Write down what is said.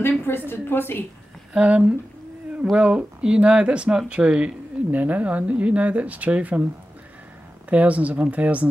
Limp-wristed pussy. Well, you know that's not true, Nana. You know that's true from thousands upon thousands.